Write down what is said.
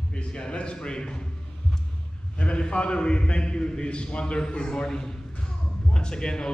Praise God. Let's pray. Heavenly Father, we thank you this wonderful morning. Once again, O